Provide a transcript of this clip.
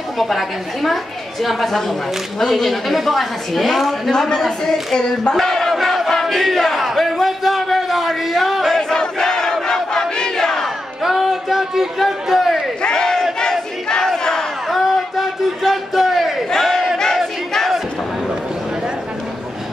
Como para que encima sigan pasando más. Oye, no te me pongas así, ¿eh? No, no merece el ¡Una familia! ¡Vergüenza me daría! ¡Desahuciar a una familia! ¡Gente sin gente! ¡Gente sin casa! ¡Gente sin gente! ¡Gente sin casa!